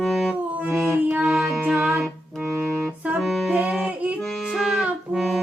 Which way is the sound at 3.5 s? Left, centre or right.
Right.